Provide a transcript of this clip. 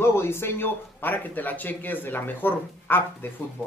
Nuevo diseño para que te la cheques de la mejor app de fútbol.